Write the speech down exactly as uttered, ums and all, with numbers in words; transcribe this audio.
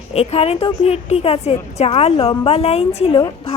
এখানে তো ভিড় ঠিক আছে, যা লম্বা লাইন ছিল।